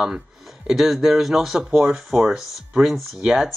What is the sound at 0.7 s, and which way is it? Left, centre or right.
Speech, centre.